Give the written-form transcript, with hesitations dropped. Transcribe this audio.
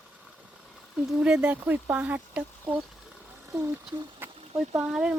দূরে দেখো ওই পাহাড়টা কত উঁচু, ওই পাহাড়ের।